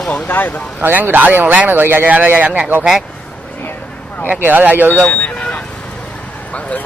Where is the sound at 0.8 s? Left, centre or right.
Right.